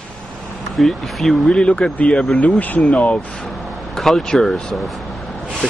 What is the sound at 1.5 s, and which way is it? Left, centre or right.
Speech, centre.